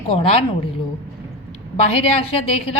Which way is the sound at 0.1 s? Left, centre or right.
Left.